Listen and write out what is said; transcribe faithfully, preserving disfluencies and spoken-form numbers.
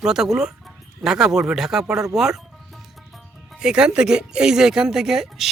লতাগুলো ঢাকা পড়বে। ঢাকা পড়ার পর এখান থেকে, এই যে এখান থেকে।